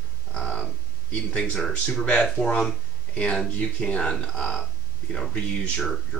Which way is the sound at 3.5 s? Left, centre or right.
Left.